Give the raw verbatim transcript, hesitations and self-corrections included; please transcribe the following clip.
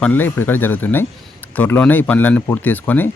పనులే ఇప్పుడు ఇక్కడ జరుగుతున్నాయి. త్వరలోనే ఈ పనులన్నీ పూర్తి చేసుకొని.